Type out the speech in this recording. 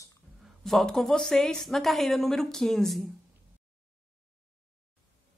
Volto com vocês na carreira número 15.